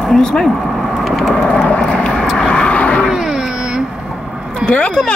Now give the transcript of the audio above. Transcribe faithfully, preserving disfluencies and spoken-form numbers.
Just smile. Mm. Girl, come on.